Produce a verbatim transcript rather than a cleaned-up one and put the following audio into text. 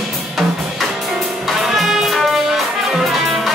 (no speech)